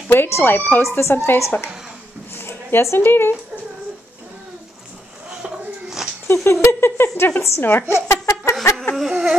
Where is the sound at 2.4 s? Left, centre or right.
Left.